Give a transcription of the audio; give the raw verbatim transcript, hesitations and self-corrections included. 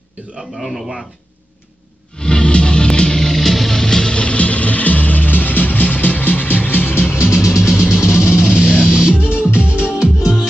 It's up. I don't know why.